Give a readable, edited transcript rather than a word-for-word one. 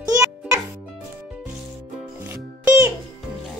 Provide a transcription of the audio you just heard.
Yes.